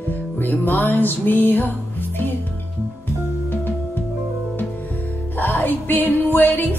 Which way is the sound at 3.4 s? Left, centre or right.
Left.